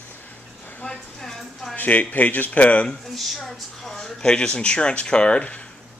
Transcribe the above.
My pen. She ate Paige's pen. Insurance card. Paige's insurance card.